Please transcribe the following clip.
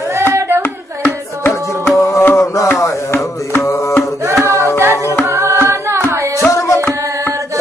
Daljir baanahay u diyaar garow.